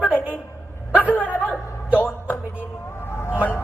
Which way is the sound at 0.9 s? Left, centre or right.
Left.